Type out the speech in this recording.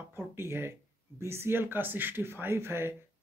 40 है, BCL का 65 है।